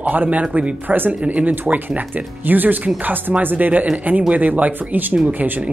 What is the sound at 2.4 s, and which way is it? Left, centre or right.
Speech, right.